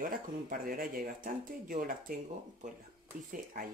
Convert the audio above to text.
Horas, con un par de horas ya hay bastante. Yo las tengo, pues las hice ayer.